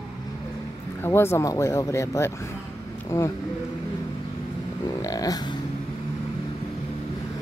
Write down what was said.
I was on my way over there, but nah.